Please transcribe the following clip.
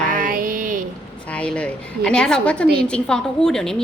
ใช่เลย อันเนี้ยเราก็จะมีจริงๆฟองเต้าหู้เดี๋ยวนี้มี